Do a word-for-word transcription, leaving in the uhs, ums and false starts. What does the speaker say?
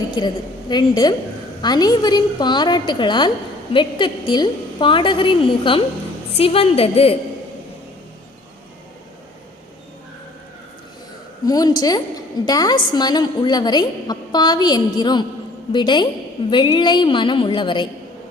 இருக்கிறது. ரெண்டு, அனைவரின் பாராட்டுகளால் வெட்கத்தில் பாடகரின் முகம் சிவந்தது. மூன்று, டேஸ் மனம் உள்ளவரை அப்பாவி என்கிறோம். விடை வெள்ளை மனம் உள்ளவரை.